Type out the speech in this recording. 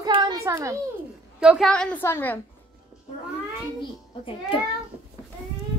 Count in the sunroom. Go count in the sunroom. We're on TV. Okay, go. 2, 3.